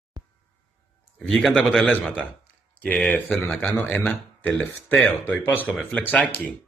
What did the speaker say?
Βγήκαν τα αποτελέσματα και θέλω να κάνω ένα τελευταίο, το υπόσχομαι, φλεξάκι.